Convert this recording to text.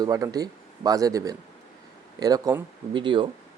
বাটনটি বাজিয়ে দেবেন। এরকম ভিডিও।